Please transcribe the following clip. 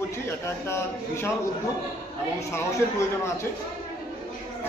করছি। এটা একটা বিশাল উদ্যোগ এবং সাহসের প্রয়োজন আছে।